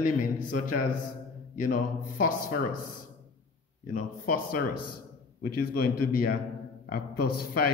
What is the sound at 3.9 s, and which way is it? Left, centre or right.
A man's voice, left.